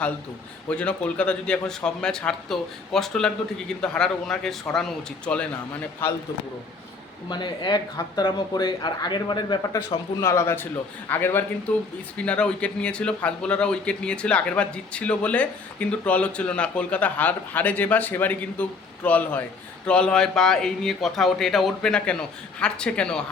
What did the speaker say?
ফালতু। ওই জন্য কলকাতা যদি এখন সব ম্যাচ হারতো কষ্ট লাগতো ঠিকই, কিন্তু হারার ওনাকে সরানো উচিত, চলে না, মানে ফালতু পুরো, মানে এক ঘাততারামো করে। আর আগের বারের ব্যাপারটা সম্পূর্ণ আলাদা ছিল। আগেরবার কিন্তু স্পিনাররা উইকেট নিয়েছিল, ফাস্ট বোলাররা উইকেট নিয়েছিল, আগেরবার জিতছিল বলে কিন্তু ট্রল হচ্ছিলো না। কলকাতা হারে যেবার সেবারই কিন্তু ট্রল হয় বা এই নিয়ে কথা ওঠে। এটা উঠবে না কেন, হারছে কেন?